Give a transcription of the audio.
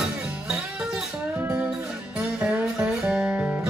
(no speech)